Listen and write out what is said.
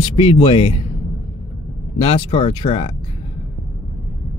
Speedway NASCAR track.